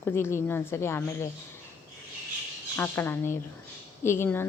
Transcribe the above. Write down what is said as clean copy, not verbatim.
ಕುದೀಲಿ ಇನ್ನೊಂದು ಸರಿ, ಆಮೇಲೆ ಹಾಕೋಣ ನೀರು. ಈಗ ಇನ್ನೊಂದು.